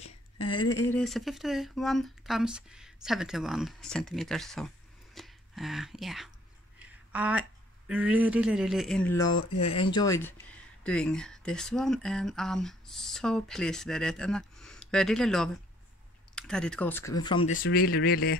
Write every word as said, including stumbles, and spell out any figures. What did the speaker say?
Uh, it, it is a fifty-one times seventy-one centimeters, so uh, yeah, I really, really in love, uh, enjoyed doing this one, and I'm so pleased with it. And I, I really love that it goes from this really, really